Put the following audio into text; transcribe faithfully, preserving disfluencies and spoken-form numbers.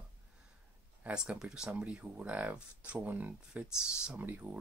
As compared to somebody who would have thrown fits, somebody who would